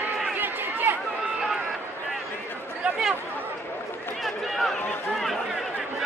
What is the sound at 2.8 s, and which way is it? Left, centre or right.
Chatter, right.